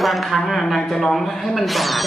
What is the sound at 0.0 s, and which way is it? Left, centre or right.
Speech, centre.